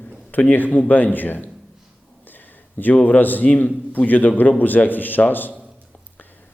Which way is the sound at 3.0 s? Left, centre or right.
Left.